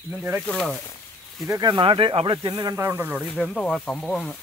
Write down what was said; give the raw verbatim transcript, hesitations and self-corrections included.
ഇതിന്റെ ഇടയ്ക്കുള്ളത്. ഇതൊക്കെ നാട് അവിടെ ചെന്ന് കണ്ടാലുണ്ടല്ലോ ഇതെന്തോ ആ സംഭവം.